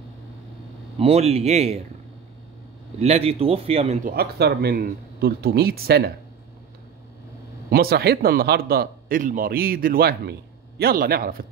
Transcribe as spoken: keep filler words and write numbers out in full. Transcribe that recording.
موليير الذي توفي منذ أكثر من ثلاثمائة سنة. ومسرحيتنا النهاردة المريض الوهمي. يلا نعرف.